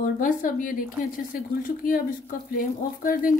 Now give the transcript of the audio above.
और बस अब ये देखें अच्छे से घुल चुकी है। अब इसका फ्लेम ऑफ कर देंगे।